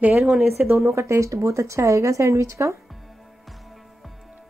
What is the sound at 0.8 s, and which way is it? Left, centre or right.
Speech, right.